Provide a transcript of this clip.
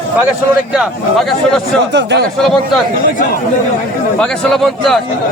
বাঘা 16 টাকা, বাঘা 1600, বাঘা 1650, বাঘা 1650।